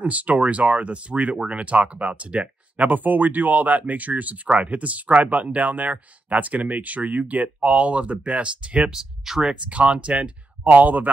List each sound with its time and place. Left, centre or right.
0.0 s speech: right
2.8 s speech: right
4.5 s speech: right
7.4 s speech: right
8.9 s speech: centre
9.7 s speech: right
10.7 s speech: right